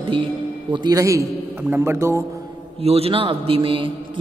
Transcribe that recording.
होती रही। अब नंबर 2, योजना अवधि में।